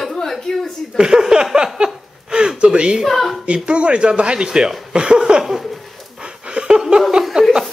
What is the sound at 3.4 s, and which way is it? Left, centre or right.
Speech, right.